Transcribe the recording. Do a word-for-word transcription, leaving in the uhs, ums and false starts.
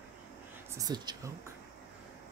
Is this a joke?